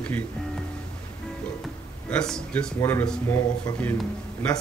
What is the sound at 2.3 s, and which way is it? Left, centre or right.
Speech, centre.